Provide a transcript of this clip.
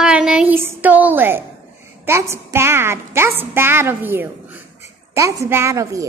And then he stole it. That's bad. That's bad of you. That's bad of you.